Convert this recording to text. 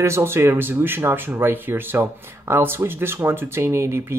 There's also a resolution option right here, so I'll switch this one to 1080p.